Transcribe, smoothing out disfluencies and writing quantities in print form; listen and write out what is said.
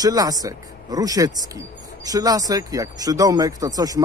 Przylasek, Rusiecki. Przylasek, jak przydomek, to coś